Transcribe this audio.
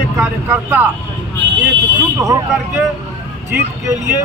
कार्यकर्ता एकजुट होकर के जीत के लिए।